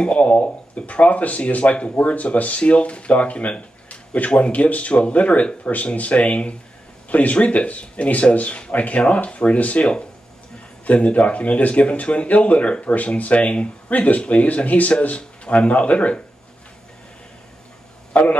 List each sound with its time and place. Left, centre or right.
0.0 s speech: left
13.8 s speech: left
18.1 s a man's voice: left